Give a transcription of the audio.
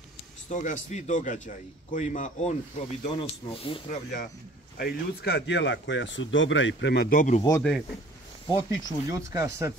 Stoga svi događaji kojima on probidonosno upravlja, a i ljudska djela koja su dobra i prema dobru vode, potiču ljudska srca.